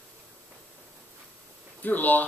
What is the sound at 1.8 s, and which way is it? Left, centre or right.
Speech, left.